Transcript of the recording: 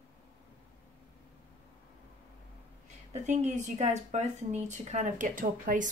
The thing is, you guys both need to kind of get to a place